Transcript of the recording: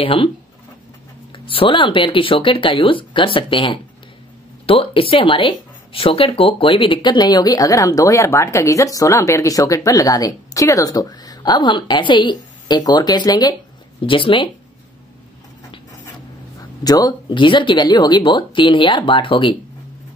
हम 16 एम्पेयर की सॉकेट का यूज कर सकते हैं। तो इससे हमारे सॉकेट को कोई भी दिक्कत नहीं होगी अगर हम 2000 वाट का गीजर 16 एम्पेयर की सॉकेट पर लगा दें। ठीक है दोस्तों, अब हम ऐसे ही एक और केस लेंगे जिसमें जो गीजर की वैल्यू होगी वो 3000 वाट होगी।